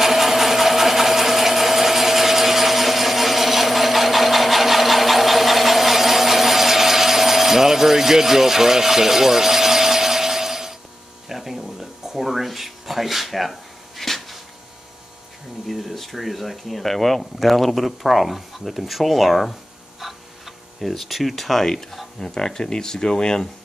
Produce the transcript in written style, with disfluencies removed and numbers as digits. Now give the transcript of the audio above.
Not a very good drill press, but it works. Tapping it with a 1/4 inch pipe tap. Trying to get it as straight as I can. Okay, well, got a little bit of a problem. The control arm is too tight. In fact, it needs to go in.